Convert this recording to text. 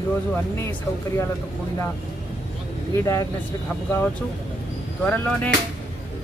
ఈరోజు అన్ని సౌకర్యాలతో కూడిన ఈ డయాగ్నోస్టిక్ హబ్ కావచ్చు, త్వరలోనే.